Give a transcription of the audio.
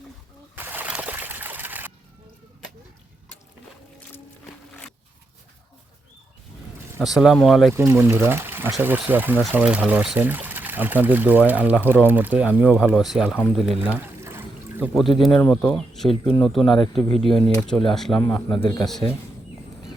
আসসালামু আলাইকুম বন্ধুরা, আশা করছি আপনারা সবাই ভালো আছেন। আপনাদের দোয়ায় আল্লাহর রহমতে আমিও ভালো আছি আলহামদুলিল্লাহ। তো প্রতিদিনের মতো শিল্পীর নতুন আরেকটি ভিডিও নিয়ে চলে আসলাম আপনাদের কাছে।